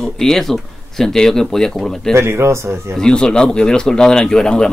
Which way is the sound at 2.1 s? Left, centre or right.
Right.